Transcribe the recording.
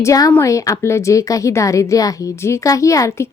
ज्यामुळे आपलं जे काही दारिद्र्य आहे, जी काही आर्थिक